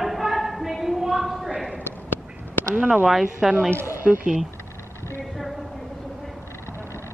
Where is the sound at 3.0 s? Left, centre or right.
Centre.